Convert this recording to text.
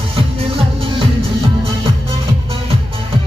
가슴에 날리는.